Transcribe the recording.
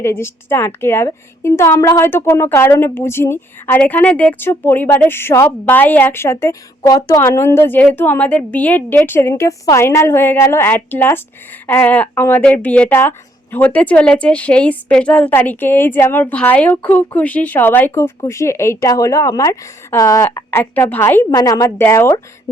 রেজিস্ট্রিটা আটকে যাবে, কিন্তু আমরা হয়তো কোনো কারণে বুঝিনি। আর এখানে দেখছো পরিবারের সবাই একসাথে কত আনন্দ, যেহেতু আমাদের বিয়ের ডেট সেদিনকে ফাইনাল হয়ে গেল, অ্যাট লাস্ট আমাদের বিয়েটা হতে চলেছে সেই স্পেশাল তারিখে। এই যে আমার ভাইও খুব খুশি, সবাই খুব খুশি। এইটা হলো আমার একটা ভাই, মানে আমার দেওর।